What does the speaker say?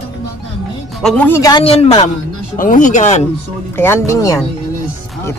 Huwag mong higaan yan, ma'am. Huwag mong higaan. Kay Anding yan.